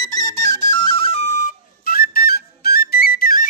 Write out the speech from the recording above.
(no speech)